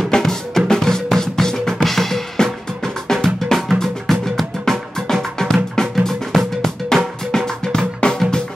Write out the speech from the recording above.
(no speech)